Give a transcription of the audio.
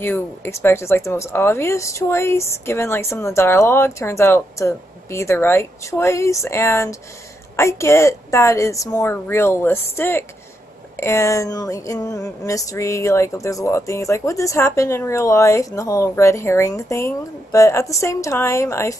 You expect is like the most obvious choice, given like some of the dialogue, turns out to be the right choice. And I get that it's more realistic, and in mystery, like there's a lot of things like, would this happen in real life, and the whole red herring thing. But at the same time, I